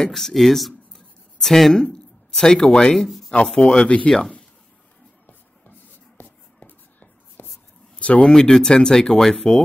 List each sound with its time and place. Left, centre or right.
0.0 s speech: centre; by 4.1 s left
5.2 s shuffle: left
6.2 s shuffle: left
7.4 s a sound: left
7.9 s a sound: left
8.2 s speech: centre